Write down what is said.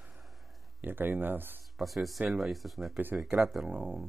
Y acá hay un espacio de selva y esta es una especie de cráter, ¿no?